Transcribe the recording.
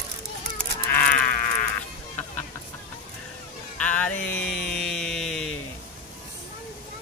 Are.